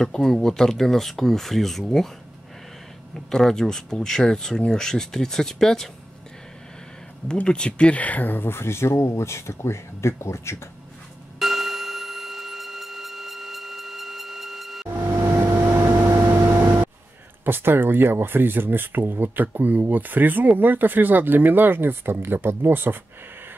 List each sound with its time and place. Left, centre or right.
0.0 s speech: centre
3.3 s speech: centre
7.3 s speech: centre; by 10.6 s left
11.3 s clock: centre
14.9 s vehicle: right
16.2 s a sound: right
17.5 s speech: right